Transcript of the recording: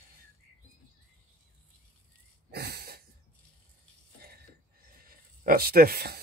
That's stiff.